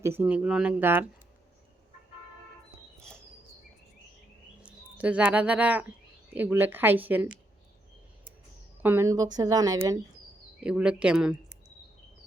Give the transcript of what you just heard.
এগুলো অনেক দাঁড়। তো যারা যারা এগুলো খাইছেন কমেন্ট বক্সে জানাবেন এগুলো কেমন।